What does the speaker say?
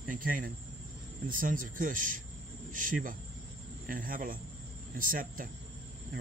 And Canaan. And the sons of Cush, Sheba, and Havilah, and Sabtah, and